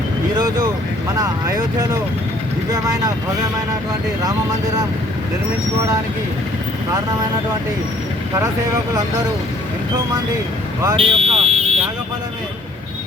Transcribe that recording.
ఈరోజు మన అయోధ్యలో దివ్యమైన భవ్యమైనటువంటి రామ మందిరం నిర్మించుకోవడానికి కారణమైనటువంటి కరసేవకులందరూ ఎంతోమంది వారి యొక్క త్యాగఫలమే.